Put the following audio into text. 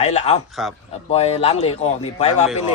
ละเอา ครับ ปล่อยหลังเลขออกนี่ไปว่าเป็นเล